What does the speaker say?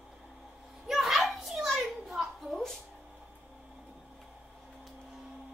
Yo, how did she let it in top post?